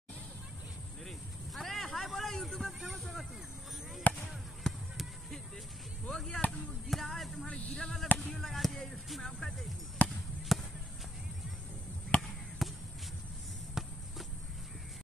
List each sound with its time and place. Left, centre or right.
1.0 s vehicle: centre
2.8 s music: centre
4.1 s a sound: left
4.6 s basketball bounce: centre
6.0 s chop: centre
6.9 s music: centre
7.4 s speech: left
7.8 s speech: centre
8.1 s chop: left
8.4 s speech: centre
10.5 s basketball bounce: centre
12.2 s basketball bounce: centre
13.8 s walk: centre